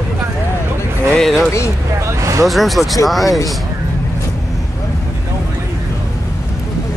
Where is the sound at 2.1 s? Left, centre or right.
Right.